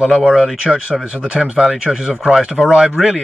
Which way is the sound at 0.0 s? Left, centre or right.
Centre.